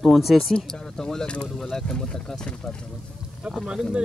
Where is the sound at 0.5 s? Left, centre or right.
Centre.